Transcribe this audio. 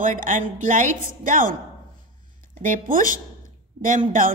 And glides down. They push them down.